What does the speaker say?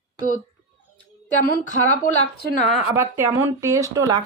তো তেমন খারাপও লাগছে না, আবার তেমন টেস্টও লাগছে।